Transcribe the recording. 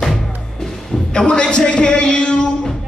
And when they take care of you,